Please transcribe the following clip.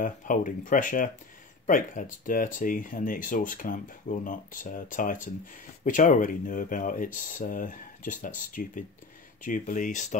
holding pressure, brake pads dirty, and the exhaust clamp will not tighten, which I already knew about. It's just that stupid Jubilee style.